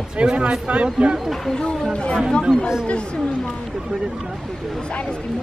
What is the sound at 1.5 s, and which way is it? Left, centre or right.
Speech, centre.